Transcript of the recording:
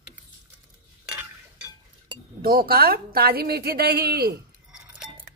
2 cup ताजी मीठी दही।